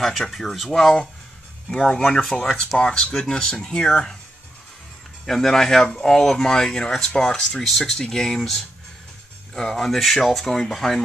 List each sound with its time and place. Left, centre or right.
0.0 s speech: centre
0.7 s speech: centre
5.2 s speech: centre
7.6 s speech: centre
9.8 s speech: centre